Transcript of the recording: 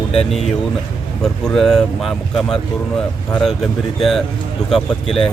गुंड्यांनी येऊन भरपूर मुक्कामार करून फार गंभीररित्या दुखापत केले आहे.